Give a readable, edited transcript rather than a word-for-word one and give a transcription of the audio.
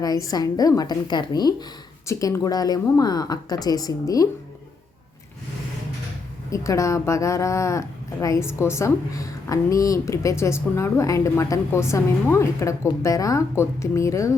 Rice and mutton curry. Chicken గుడాలేమో మా అక్క చేసింది. ఇక్కడ బగారా రైస్ కోసం అన్నీ ప్రిపేర్ చేసుకున్నాడు. అండ్ మటన్ కోసమేమో ఇక్కడ కొబ్బరి, కొత్తిమీర.